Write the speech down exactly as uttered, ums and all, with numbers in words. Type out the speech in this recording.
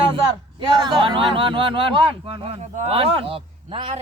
হাজার। One one one one one. One. One. না।